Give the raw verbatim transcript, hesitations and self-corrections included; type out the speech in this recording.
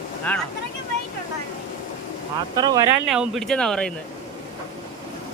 ആണോ? അത്രയ്ക്ക് വെയിറ്റ് ഉണ്ടായിരുന്നു. അത്ര വരാലിനെ അവൻ പിടിച്ചെന്നാ പറയുന്നത്.